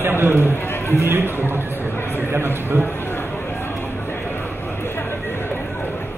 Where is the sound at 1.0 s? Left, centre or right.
Right.